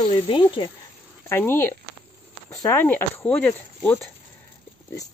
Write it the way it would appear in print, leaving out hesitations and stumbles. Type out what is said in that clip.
Белые дыньки, они сами отходят от